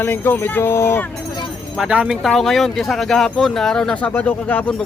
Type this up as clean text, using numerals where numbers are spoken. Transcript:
Linggo, medyo madaming tao ngayon kaysa kagahapon, na araw ng Sabado kagahapon.